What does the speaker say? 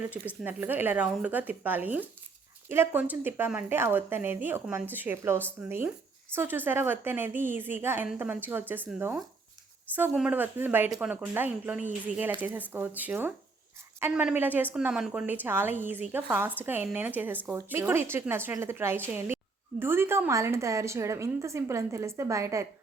చూపిస్తున్నట్లుగా ఇలా రౌండ్గా తిప్పాలి. ఇలా కొంచెం తిప్పామంటే ఆ ఒత్తి అనేది ఒక మంచి షేప్లో వస్తుంది. సో చూసారా, ఒత్తి అనేది ఈజీగా ఎంత మంచిగా వచ్చేసిందో. సో గుమ్మడి ఒత్తులను బయట కొనకుండా ఇంట్లోనే ఈజీగా ఇలా చేసేసుకోవచ్చు. అండ్ మనం ఇలా చేసుకున్నాం అనుకోండి, చాలా ఈజీగా ఫాస్ట్గా ఎన్నైనా చేసేసుకోవచ్చు. మీకు కూడా ఈ ట్రిక్ నచ్చినట్లయితే ట్రై చేయండి. దూదితో మాలను తయారు చేయడం ఇంత సింపుల్ అని తెలిస్తే బయట.